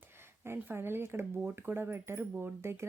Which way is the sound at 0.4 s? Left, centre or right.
Right.